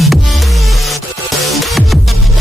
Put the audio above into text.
(no speech)